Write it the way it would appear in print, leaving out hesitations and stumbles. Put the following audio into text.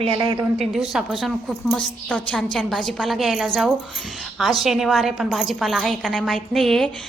आपल्याला हे 2-3 दिवसापासून खूप मस्त छान छान भाजीपाला घ्यायला जाऊ. आज शनिवार आहे, पण भाजीपाला आहे का नाही माहीत नाही आहे.